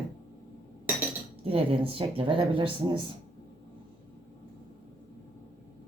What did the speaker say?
Dilediğiniz şekli verebilirsiniz.